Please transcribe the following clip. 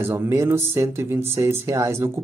Ó, menos R$ 126 no cupom.